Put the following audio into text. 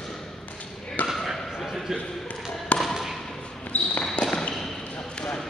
All right, 6-2.